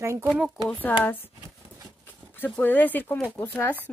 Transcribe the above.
Traen como cosas, se puede decir como cosas.